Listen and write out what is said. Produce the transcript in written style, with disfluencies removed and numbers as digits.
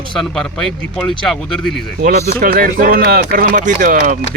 नुकसान भरपाई दीपावलीच्या अगोदर दिली जाईल. ओला दुष्काळ जाहीर करून कर्जमाफी.